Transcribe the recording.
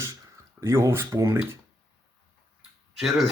Його вспомнить? Через.